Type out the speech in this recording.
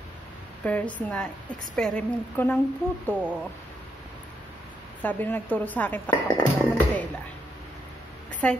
First na experiment ko ng puto. Sabi na nagturo sa akin, takpan ko daw ng tela. Excited.